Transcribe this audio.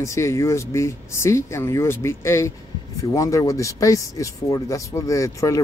See a USB-C and USB-A. If you wonder what the space is for, that's for the trailer.